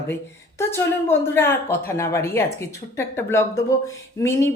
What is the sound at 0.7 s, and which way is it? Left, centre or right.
A man's voice, centre.